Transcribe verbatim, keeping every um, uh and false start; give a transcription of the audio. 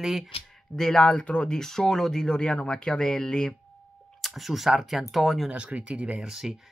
Dell'altro di solo di Loriano Machiavelli, su Sarti Antonio ne ha scritti diversi.